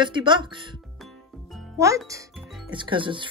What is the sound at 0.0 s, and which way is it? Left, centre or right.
Speech, centre.